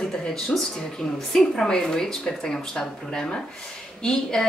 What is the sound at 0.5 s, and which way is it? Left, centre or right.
A woman's voice, centre.